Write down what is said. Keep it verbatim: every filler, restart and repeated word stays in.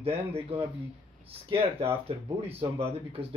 Then they're gonna be scared after bully somebody because.